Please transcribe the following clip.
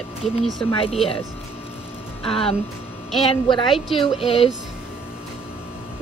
Giving you some ideas. And what I do is